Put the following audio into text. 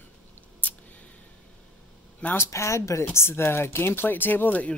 mouse pad, but it's the gameplate table that you